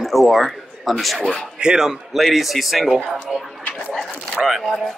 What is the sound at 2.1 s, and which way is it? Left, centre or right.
Speech, centre.